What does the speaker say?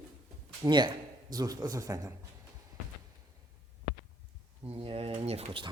Nie, zostań tam. Nie, nie wchodź tam.